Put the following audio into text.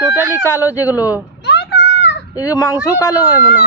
Totally কালো যেগুলো, এগুলো মাংস কালো হয় মনে হয়।